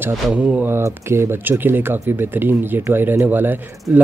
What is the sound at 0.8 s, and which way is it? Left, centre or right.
Speech, right.